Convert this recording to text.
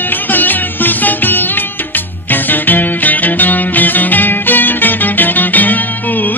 (no speech)